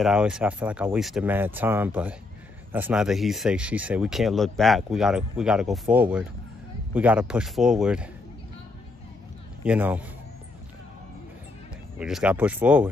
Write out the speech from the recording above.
I always say I feel like I wasted mad time, but that's neither he say, she say. We can't look back. We gotta go forward. We gotta push forward. You know, we just gotta push forward.